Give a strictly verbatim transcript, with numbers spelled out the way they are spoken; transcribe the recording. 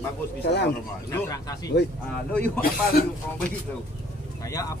Bagus bisa Salam. Lu transaksi. Ah, lu you apa lu mau beli lu? Saya.